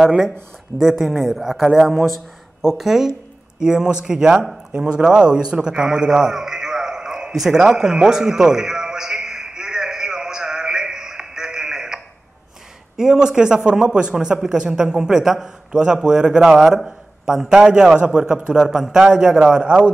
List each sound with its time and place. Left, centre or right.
0.7 s a man's voice: centre
2.6 s a man's voice: centre
7.3 s music: centre
12.9 s a man's voice: centre